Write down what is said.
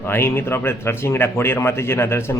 અહીં મિત્રો આપણે તરસિંગડા ખોડિયાર માતાજીના દર્શન.